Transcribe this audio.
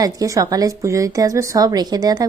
আজকে সকালে পুজো দিতে আসবে, সব রেখে দেওয়া থাকবে।